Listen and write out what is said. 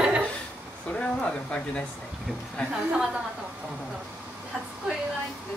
それはまあでも関係ないですね。はい。たまたまたまたま。初恋はいつです